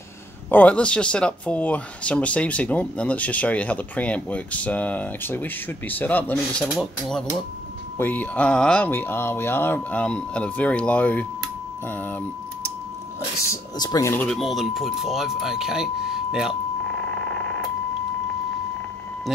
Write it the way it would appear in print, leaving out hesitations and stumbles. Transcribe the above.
All right, let's just set up for some receive signal, and let's just show you how the preamp works. Actually, we should be set up. Let me just have a look. We'll have a look. We are at a very low. Let's bring in a little bit more than 0.5. Okay. Now,